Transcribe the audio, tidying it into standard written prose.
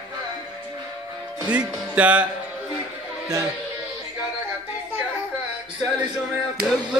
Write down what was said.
טיק טק. טק.